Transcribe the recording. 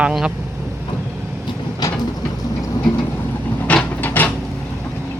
งครับ